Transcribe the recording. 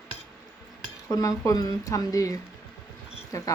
คนบางคนทำดี แต่กลับ